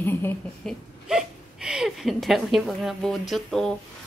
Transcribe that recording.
Ang dami mga bujot oh.